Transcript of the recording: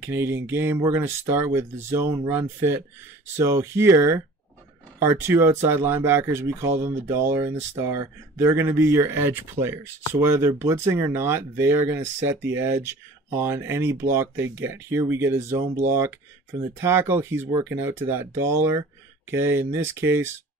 Canadian game. We're going to start with the zone run fit. So here, our two outside linebackers, we call them the dollar and the star. They're going to be your edge players. So whether they're blitzing or not, they are going to set the edge on any block they get. Here we get a zone block from the tackle. He's working out to that dollar. Okay, in this case,